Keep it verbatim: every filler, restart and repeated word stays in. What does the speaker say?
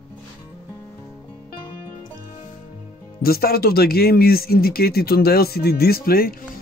The start of the game is indicated on the L C D display.